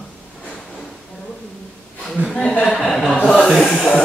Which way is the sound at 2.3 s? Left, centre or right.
Left.